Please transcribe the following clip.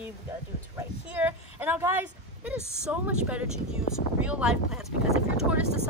We gotta do it right here. And now guys, it is so much better to use real life plants because if your tortoise decides